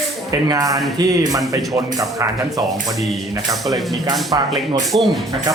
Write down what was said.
เป็นงานที่มันไปชนกับคานชั้น 2 พอดีนะครับ ก็เลยมีการฝากเหล็กหนวดกุ้งนะครับ